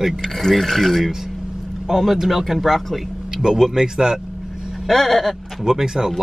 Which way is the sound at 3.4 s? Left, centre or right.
Centre.